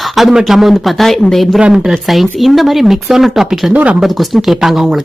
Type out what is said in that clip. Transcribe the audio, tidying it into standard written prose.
அது மட்டும் இல்லாம வந்து பார்த்தா இந்த என்விரான்மெண்டல் சயின்ஸ், இந்த மாதிரி மிக்ஸான டாபிக்ல இருந்து ஒரு 50 கொஸ்டின் கேட்பாங்க உங்களுக்கு.